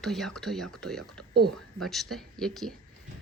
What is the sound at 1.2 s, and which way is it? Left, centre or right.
Speech, right.